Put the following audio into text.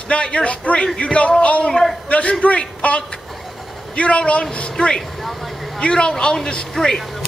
It's not your street. You don't own the street, punk. You don't own the street. You don't own the street.